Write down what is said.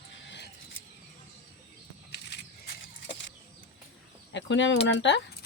এখনই আমি উনানটা